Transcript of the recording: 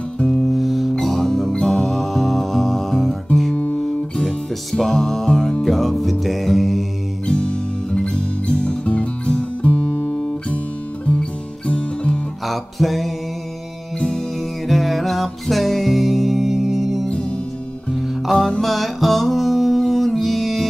On the mark with the spark of the day. I played and I played on my own.